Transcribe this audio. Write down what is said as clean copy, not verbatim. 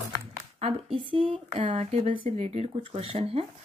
अब इसी टेबल से रिलेटेड कुछ क्वेश्चन है।